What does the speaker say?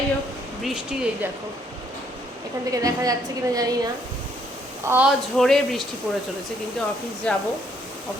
যাই হোক, বৃষ্টি এই দেখো, এখান থেকে দেখা যাচ্ছে কিনা জানি না, অঝোরে বৃষ্টি পড়ে চলেছে, কিন্তু অফিস যাব।